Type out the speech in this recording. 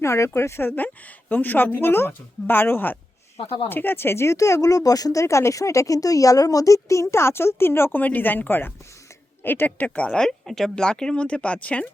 Order করে ফেলবেন এবং সবগুলো 12 হাত, ঠিক আছে? যেহেতু এগুলো বসন্তের কালেকশন, এটা কিন্তু ইয়েলোর মধ্যে তিনটা আঁচল তিন রকমের ডিজাইন করা। এটা একটা কালার, এটা ব্ল্যাকের মধ্যে পাচ্ছেন।